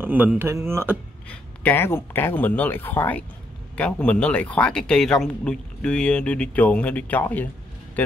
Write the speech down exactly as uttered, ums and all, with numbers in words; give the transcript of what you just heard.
Mình thấy nó ít. Cá của cá của mình nó lại khoái, cá của mình nó lại khoái cái cây rong đuôi đuôi đuôi, đuôi chuồn hay đuôi chó vậy đó. Cây.